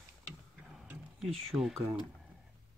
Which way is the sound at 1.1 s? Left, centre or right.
Centre.